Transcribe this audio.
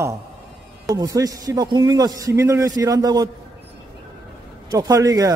무슨 씨발 국민과 시민을 위해서 일한다고 쪽팔리게.